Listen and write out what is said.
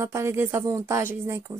Parlé des avantages et des inconvénients.